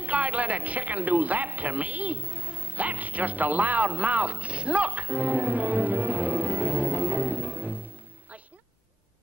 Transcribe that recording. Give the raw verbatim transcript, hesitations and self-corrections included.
I'd let a chicken do that to me? That's just a loud-mouthed snook.